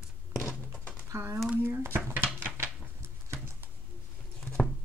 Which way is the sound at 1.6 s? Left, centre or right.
Right.